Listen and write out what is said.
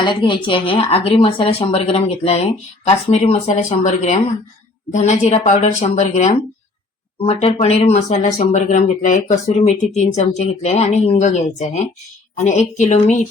हळद घ्यायची आहे. आगरी मसाला 100 ग्रॅम घेतला आहे, काश्मीरी मसाला 100 ग्रॅम, धना जिरा पावडर 100 ग्रॅम, मटर पनीर मसाला 100 ग्रॅम घेतला आहे, कसुरी मेथी 3 चमचे घेतले आहे आणि हिंग घ्यायचं आहे. आणि 1 किलो मी.